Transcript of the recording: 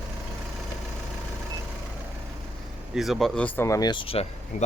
I został nam jeszcze